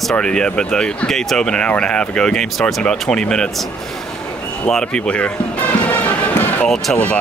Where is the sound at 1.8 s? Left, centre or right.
Centre.